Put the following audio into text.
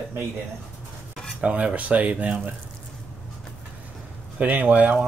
Meat in it. Don't ever save them. But anyway, I want